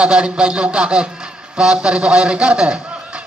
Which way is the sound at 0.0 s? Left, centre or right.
Centre.